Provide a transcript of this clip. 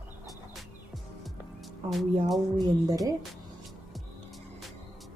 ಅವು ಯಾವುವು ಎಂದರೆ.